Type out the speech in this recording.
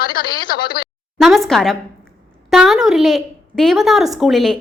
നമസ്കാരം. താനൂരിലെ ദേവദാർ സ്കൂളിലെ